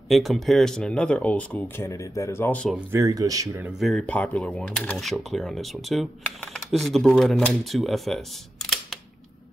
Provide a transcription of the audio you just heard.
In comparison, another old school candidate that is also a very good shooter and a very popular one. We're going to show clear on this one too. This is the Beretta 92 FS.